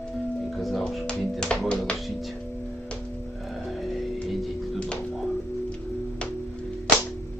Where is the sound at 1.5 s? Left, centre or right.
Centre.